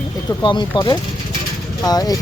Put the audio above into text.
একটু কমই পড়ে। এই।